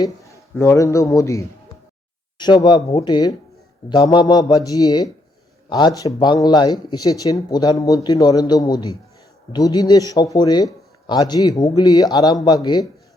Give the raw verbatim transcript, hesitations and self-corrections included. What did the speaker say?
নরেন্দ্র মোদীর। লোকসভা ভোটের দামামা বাজিয়ে আজ বাংলায় এসেছেন প্রধানমন্ত্রী নরেন্দ্র মোদী। দুদিনের সফরে আজই হুগলি আরামবাগে।